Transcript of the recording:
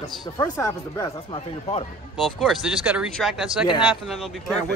The first half is the best. That's my favorite part of it. Well, of course. They just got to retrack that second half, and then it'll be perfect.